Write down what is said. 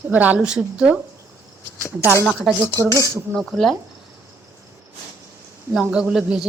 এবার আলু সিদ্ধ ডাল মাখাটা যোগ করবো। শুকনো খোলায় লঙ্কাগুলো ভেজে।